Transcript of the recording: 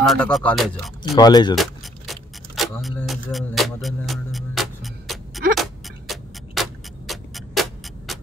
Karnataka college. College ಅದು. ಕಾಲೇಜಲ್ಲಿ ಮೊದಲ.